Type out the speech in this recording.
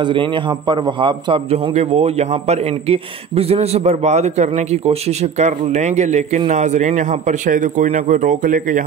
नाज़रीन यहाँ पर वहाब साहब जो होंगे वो यहाँ पर इनकी बिजनेस बर्बाद करने की कोशिश कर लेंगे, लेकिन नाज़रीन यहाँ पर शायद कोई ना कोई रोक ले कि।